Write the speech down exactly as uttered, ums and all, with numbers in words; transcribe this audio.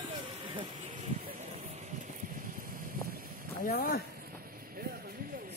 Allá va.